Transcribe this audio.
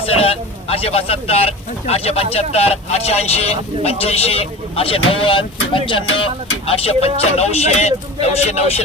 875, 875, 880, 85, 890, 95, 895, 900, 900, 900.